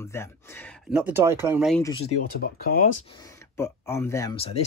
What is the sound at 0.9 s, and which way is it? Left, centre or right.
Speech, centre.